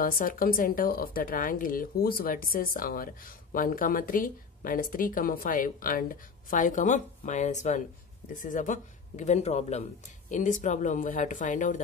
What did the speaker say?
Circumcenter of the triangle whose vertices are 1, 3, -3, 5 and 5, -1. This is our given problem. In this problem, we have to find out the